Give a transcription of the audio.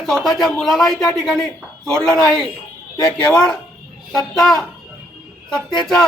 स्वतःच्या मुलालाही त्या ठिकाणी सोडलं नाही. ते केवळ सत्तेचं.